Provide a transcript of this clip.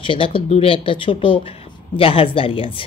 দেখো দূরে একটা ছোট জাহাজ দাঁড়িয়ে আছে।